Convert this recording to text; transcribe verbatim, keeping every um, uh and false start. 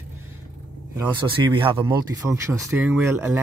You'll also see we have a multifunctional steering wheel.